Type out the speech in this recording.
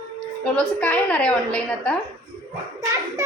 लोलोचं काय येणार आहे ऑनलाईन आता?